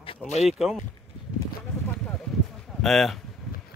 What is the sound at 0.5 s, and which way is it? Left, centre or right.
Speech, centre.